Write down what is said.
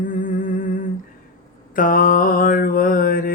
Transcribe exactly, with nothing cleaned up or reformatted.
താഴ്വര.